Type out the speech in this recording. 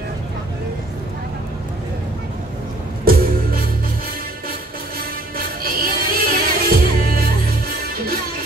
Yeah.